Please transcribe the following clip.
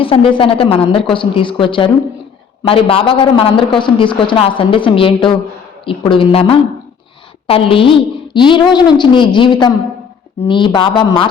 సందేశాన్ని అయితే మనందరి కోసం తీసుకువచ్చారు. మరి బాబాగారు మనందరి కోసం తీసుకొచ్చిన ఆ సందేశం ఏంటో ఇప్పుడు విందామా? తల్లి, ఈ రోజు నుంచి నీ జీవితం నీ బాబా.